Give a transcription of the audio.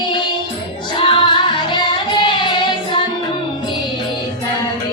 ಶಾರದೆ ಸಂಗೀತ.